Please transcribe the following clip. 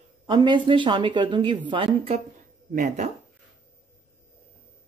अब मैं इसमें शामिल कर दूंगी 1 कप मैदा।